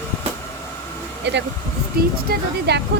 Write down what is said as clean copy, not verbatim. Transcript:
এ দেখো, স্টিচটা যদি দেখো।